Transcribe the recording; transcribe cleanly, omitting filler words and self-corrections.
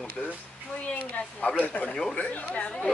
Ustedes? Muy bien, gracias. ¿Habla español, eh? Sí, claro.